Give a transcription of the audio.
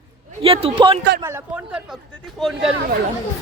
ये तू फोन कर मला, फोन कर फक्त, ती फोन कर मला.